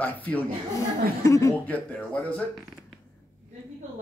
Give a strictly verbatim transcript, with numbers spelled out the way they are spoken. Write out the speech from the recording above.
I feel you. We'll get there. What is it? Then people.